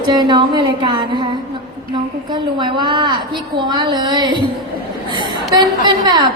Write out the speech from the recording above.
เจอน้องในรายการนะคะ น้อง Google รู้ไหมว่าพี่กลัวมากเลย เป็นแบบ